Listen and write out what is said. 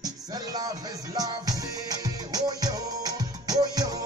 Say love is lovely. Oh yo, oh yo.